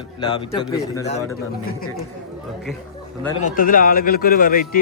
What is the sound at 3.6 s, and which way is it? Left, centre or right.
Speech, left.